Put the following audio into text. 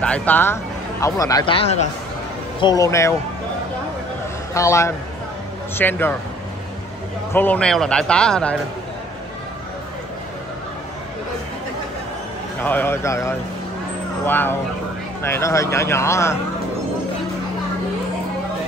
Đại tá, ổng là đại tá hết rồi. Colonel Harland Sanders. Colonel là đại tá hả đây? Trời ơi trời ơi. Wow, này nó hơi nhỏ nhỏ ha.